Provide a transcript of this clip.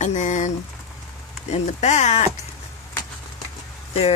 And then in the back, there